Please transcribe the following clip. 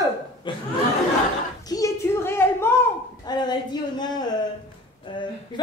Qui es-tu réellement? Alors elle dit au nain, je